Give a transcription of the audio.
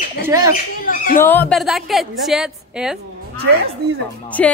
Chef. No, ¿verdad que chef es? Chef dice.